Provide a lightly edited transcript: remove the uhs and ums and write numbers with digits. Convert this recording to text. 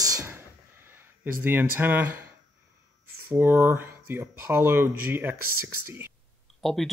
This is the antenna for the Apollo GX60. I'll be